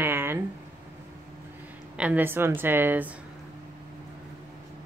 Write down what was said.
Man. And this one says